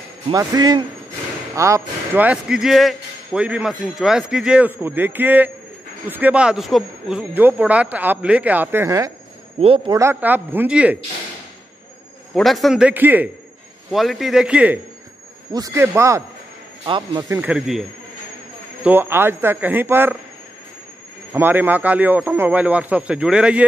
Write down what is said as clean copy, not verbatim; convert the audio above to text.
Machine आप choice कीजिए, कोई भी मशीन चॉइस कीजिए, उसको देखिए, उसके बाद उसको जो प्रोडक्ट आप लेके आते हैं वो प्रोडक्ट आप भूंजिए, प्रोडक्शन देखिए, क्वालिटी देखिए, उसके बाद आप मशीन खरीदिए। तो आज तक कहीं पर हमारे माँ काली ऑटोमोबाइल वर्कशॉप से जुड़े रहिए।